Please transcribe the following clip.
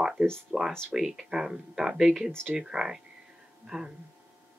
This last week about Big Kids Do Cry.